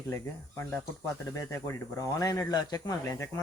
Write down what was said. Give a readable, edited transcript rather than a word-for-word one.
ಪಂಡ ಫುಟ್ಪಾತ್ ಬೇತೆ ಕೊಡಿಡ್ ಪೂರ ಆನ್ಲೈನ್ ಚೆಕ್ ಮಲ್ಪಲೆ ಚೆಕ್.